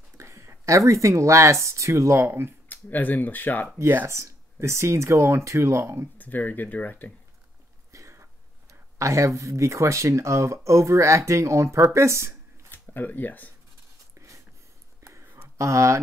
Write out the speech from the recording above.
Everything lasts too long. As in the shot. Yes. The scenes go on too long. It's very good directing. I have the question of overacting on purpose. Yes.